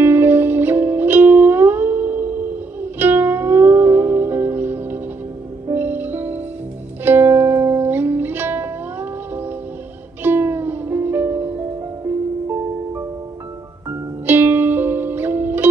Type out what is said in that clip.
(no speech)